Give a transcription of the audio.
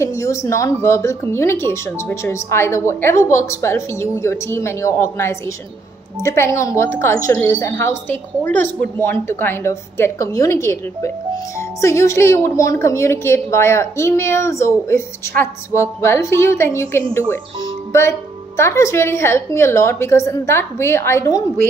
Can use non-verbal communications, which is either whatever works well for you, your team, and your organization, depending on what the culture is and how stakeholders would want to kind of get communicated with. So usually you would want to communicate via emails, or if chats work well for you, then you can do it. But that has really helped me a lot because in that way, I don't waste